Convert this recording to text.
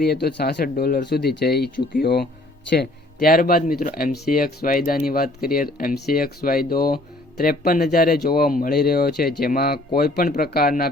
તો $66 સુધી જઈ ચૂક્યો છે. ત્યારબાદ મિત્રો, એમસીએક્સ વાયદાની વાત કરીએ તો એમસીએક્સ વાયદો 53,000એ જોવા મળી રહ્યો છે, જેમાં કોઈ પણ પ્રકારના